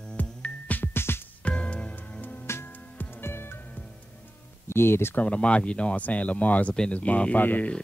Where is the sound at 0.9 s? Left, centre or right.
Left.